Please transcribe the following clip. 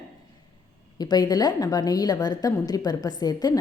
இப்போ இதில் நம்ம நெய்யில் வறுத்த முந்திரி பருப்பை சேர்த்து